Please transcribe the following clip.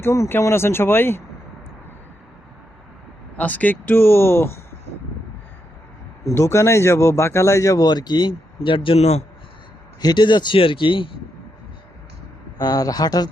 আলাইকুম, কেমন আছেন সবাই? আজকে একটু দোকানে যাব, বাকালায় যাব আর কি, যার জন্য হেঁটে যাচ্ছি আর কি। আর হাঁটার